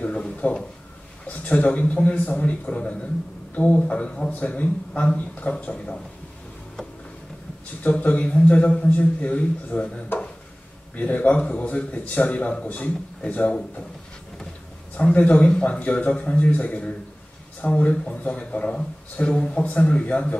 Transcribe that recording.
들로부터 구체적인 통일성을 이끌어내는 또 다른 합생의 한 입각점이다. 직접적인 현재적 현실태의 구조에는 미래가 그것을 대치하리라는 것이 내재하고 있다. 상대적인 완결적 현실세계를 사물의 본성에 따라 새로운 합생을 위한.